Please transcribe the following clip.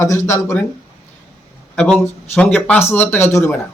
আদেশ দান করেন এবং সঙ্গে 5,000 টাকা জরিমানা।